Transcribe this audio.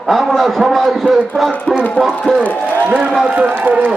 আমরা সবাই সেই প্রার্থীর পক্ষে নির্বাচন করে।